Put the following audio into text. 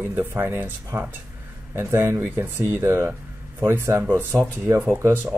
In the finance part, and then we can see the, for example, SoftHere focus